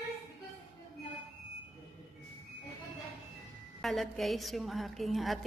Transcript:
Kalat guys yung aking ating.